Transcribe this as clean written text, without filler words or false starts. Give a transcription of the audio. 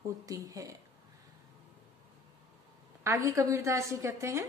होती है। आगे कबीरदास जी कहते हैं।